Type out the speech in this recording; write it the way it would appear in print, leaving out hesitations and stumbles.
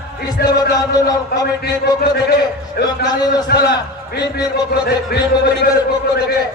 ইসলামাবাদ আন্দোলন কমিটির পক্ষ থেকে এবং কালীগঞ্জ থানা বিএনপির পক্ষ থেকে, বিএনপি পরিবারের পক্ষ থেকে।